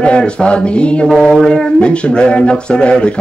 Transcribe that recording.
Aréir is fad na hoíche mhór aréir, Minsin réir, Lux aréir.